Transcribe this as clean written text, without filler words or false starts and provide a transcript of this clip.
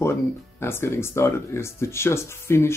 Important as getting started is to just finish.